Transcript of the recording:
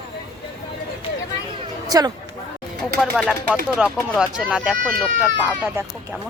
চলো। উপরওয়ালার কত রকম রচনা, দেখো লোকটার পাটা দেখো কেমন।